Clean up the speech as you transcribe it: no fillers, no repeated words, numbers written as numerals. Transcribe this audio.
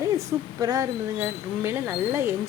சூப்பராக இருந்ததுங்க. உண்மையில நல்லா.